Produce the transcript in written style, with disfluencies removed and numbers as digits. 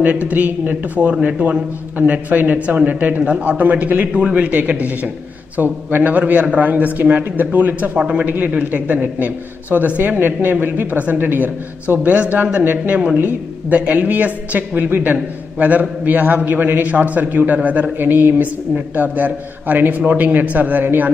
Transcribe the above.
Net3, Net4, Net1 and Net5, Net7, Net8 and all, automatically tool will take a decision. So whenever we are drawing the schematic, the tool itself automatically it will take the net name. So the same net name will be presented here. So based on the net name only, the LVS check will be done, whether we have given any short circuit or whether any misnet are there or any floating nets are there, any